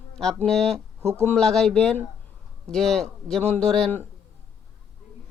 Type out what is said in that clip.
আপনি হুকুম লাগাইবেন যে, যেমন ধরেন।